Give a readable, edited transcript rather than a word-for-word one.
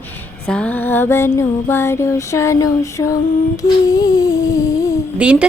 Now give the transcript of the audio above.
সাবন বরষণ সঙ্গী। দিনটা।